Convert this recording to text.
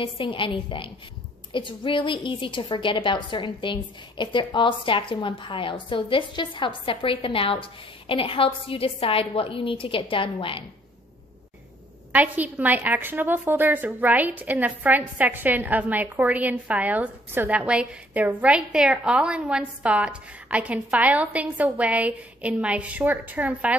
Missing anything. It's really easy to forget about certain things if they're all stacked in one pile. So this just helps separate them out, and it helps you decide what you need to get done when. I keep my actionable folders right in the front section of my accordion files, so that way they're right there all in one spot. I can file things away in my short-term filing.